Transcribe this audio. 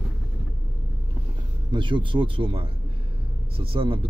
Насчет социума, социально.